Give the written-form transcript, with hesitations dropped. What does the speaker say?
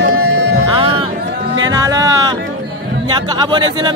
Ah, nee naa la ñàkk abonné si la.